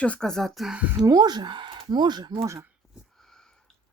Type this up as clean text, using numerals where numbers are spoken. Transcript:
Що сказати? Може, може, може.